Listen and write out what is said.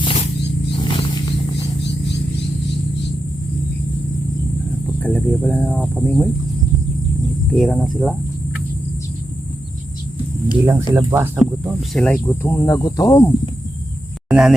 Pagkalagay pala ng mga pamingwit, tira na sila. Hindi lang sila basta gutom, sila'y gutom na gutom. Nanay.